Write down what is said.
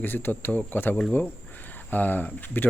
কিছু তথ্য কথা বলবো। ভিডিও।